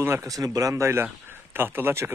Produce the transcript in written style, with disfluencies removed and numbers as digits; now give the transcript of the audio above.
Arkasını brandayla tahtalar çakıp.